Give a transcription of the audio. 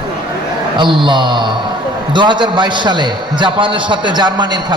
আল্লাহ, 2022 সালে জাপানের সাথে জার্মানির খেলা।